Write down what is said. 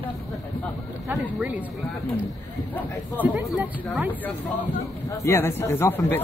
That is really sweet. It's a bit less ricey than usual. Yeah, there's often bits.